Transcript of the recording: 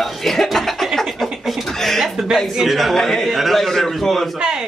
That's the best intro. And I know that response. Hey.